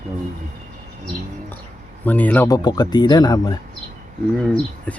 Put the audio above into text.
มื้อนี้เราบ่ปกติเด้อนะครับมื้อนี้